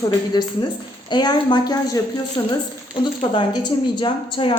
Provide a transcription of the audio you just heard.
Sorabilirsiniz. Eğer makyaj yapıyorsanız unutmadan geçemeyeceğim. Çay.